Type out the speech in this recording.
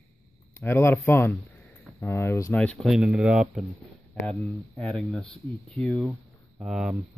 I had a lot of fun. It was nice cleaning it up and adding this EQ.